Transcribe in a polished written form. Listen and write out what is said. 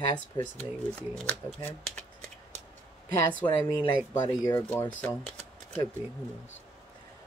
Past person that you were dealing with, okay? Past, what I mean, like about a year ago or so. Could be, who knows.